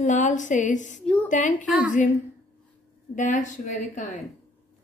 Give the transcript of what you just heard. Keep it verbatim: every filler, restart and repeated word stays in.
Lal says, You "Thank you, Jim. Dash very kind."